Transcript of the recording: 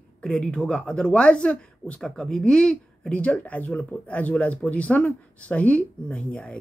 Credit होगा, otherwise उसका कभी भी result as well as position सही नहीं आएगा।